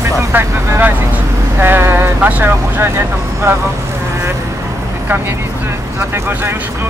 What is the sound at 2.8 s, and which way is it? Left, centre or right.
Speech, right.